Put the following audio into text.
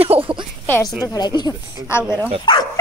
खैर से तो खड़ा नहीं, आप करो।